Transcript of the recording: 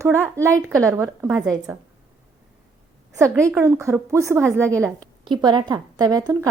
थोडा लाईट कलरवर भाजायचा. सगळीकडून खरपूस भाजला गेला की पराठा तव्यातून.